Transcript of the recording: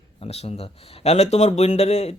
অনেক সুন্দর। এখন তোমার বোনটারে।